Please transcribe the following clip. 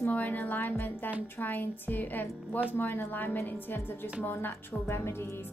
More in alignment than trying to, was more in alignment in terms of just more natural remedies.